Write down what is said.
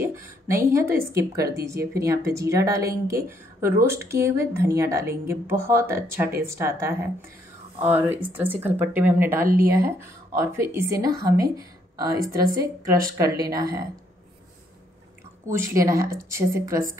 नहीं है तो स्किप कर दीजिए। फिर यहाँ पे जीरा डालेंगे, रोस्ट किए हुए धनिया डालेंगे, बहुत अच्छा टेस्ट आता है। और इस तरह से खलपट्टे में हमने डाल लिया है। और फिर इसे ना हमें इस तरह से क्रश कर लेना है, कूच लेना है, अच्छे से क्रश।